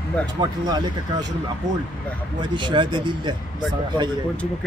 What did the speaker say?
تبارك الله عليك، راجل معقول، وهذه الشهادة لله. الله يكبر بك. وأنتم.